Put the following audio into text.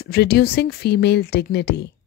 Reducing female dignity.